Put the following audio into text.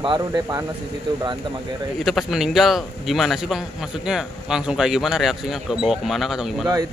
Baru deh panas di situ, berantem akhirnya. Itu pas meninggal gimana sih, Bang? Maksudnya langsung kayak gimana reaksinya, ke bawah kemana atau gimana? Enggak,